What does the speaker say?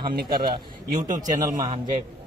हमनी कर YouTube channel में हम जे।